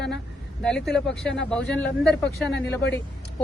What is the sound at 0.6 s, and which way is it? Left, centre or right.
Speech, centre.